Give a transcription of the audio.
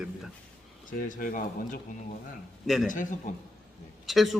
됩니다. 제일 저희가 먼저 보는 거는 네네. 체수분. 네. 체수.